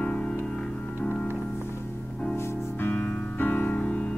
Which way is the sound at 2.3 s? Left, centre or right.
Left.